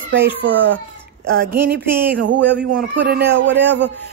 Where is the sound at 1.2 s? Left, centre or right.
Right.